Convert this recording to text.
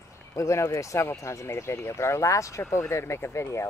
We went over there several times and made a video, but our last trip over there to make a video,